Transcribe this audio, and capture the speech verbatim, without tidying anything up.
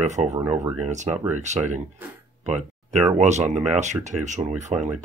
Riff over and over again. It's not very exciting, but there it was on the master tapes when we finally